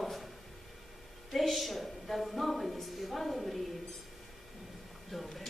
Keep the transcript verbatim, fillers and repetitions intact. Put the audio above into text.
Те, що давно мені співало мрії. Добре.